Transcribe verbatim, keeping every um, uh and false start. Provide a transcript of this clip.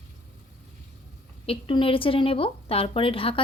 একটু নেড়ে চেড়ে নেব, তারপরে ঢাকা।